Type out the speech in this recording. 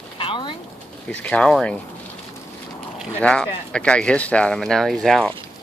Cowering? He's cowering. He's out. That guy hissed at him and now he's out.